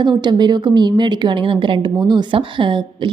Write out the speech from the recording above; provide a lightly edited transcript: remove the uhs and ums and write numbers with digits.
150 രൂപക്ക് മീൻ മേടിക്കുവാണെങ്കിൽ നമുക്ക് 2-3 ദിവസം.